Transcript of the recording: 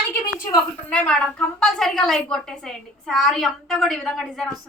దానికి మించి ఒకటి ఉన్నాయి మేడం. కంపల్సరీగా లైక్ కొట్టేసేయండి. శారీ అంతా కూడా ఈ విధంగా డిజైన్ వస్తుంది.